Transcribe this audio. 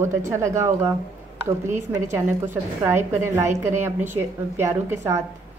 बहुत अच्छा लगा होगा। तो प्लीज़ मेरे चैनल को सब्सक्राइब करें, लाइक करें अपने प्यारों के साथ।